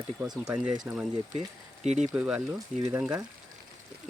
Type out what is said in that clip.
Party కోసం పనిచేసినామని చెప్పి TDP వాళ్ళు ఈ విధంగా.